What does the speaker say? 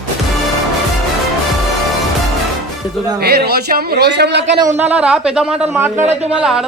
ఏ రోషం రోషం లెక్కనే ఉండాలా రా, పెద్ద మాటలు మాట్లాడొద్దు మళ్ళీ.